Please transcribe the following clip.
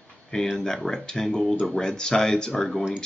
And that rectangle, the red sides are going